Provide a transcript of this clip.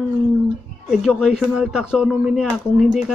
Educational taxonomy niya. Kung hindi ka